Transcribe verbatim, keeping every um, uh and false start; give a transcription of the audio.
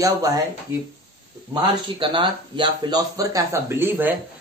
हुआ है कि महर्षि कणाद या फिलोसफर का ऐसा बिलीव है।